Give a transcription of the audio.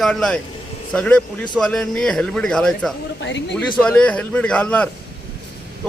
काढलाय, सगळे पोलीसवाल्यांनी हेल्मेट घालायचा. पोलीसवाले हेल्मेट घालणार. तो.